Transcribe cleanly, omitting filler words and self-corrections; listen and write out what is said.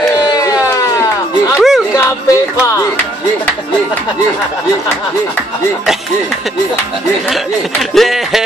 Yeah! Africa Pepper. Yeah.